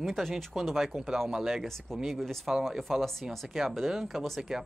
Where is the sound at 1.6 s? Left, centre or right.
Centre.